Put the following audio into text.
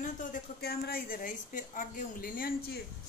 ना, तो देखो कैमरा इधर है, इस पे आगे उंगली नहीं आनी चाहिए।